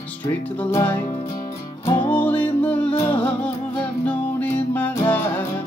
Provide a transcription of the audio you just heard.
Straight to the light, holding the love I've known in my life.